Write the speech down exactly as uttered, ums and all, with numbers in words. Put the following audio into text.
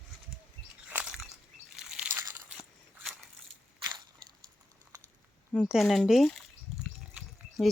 అంతేనండి.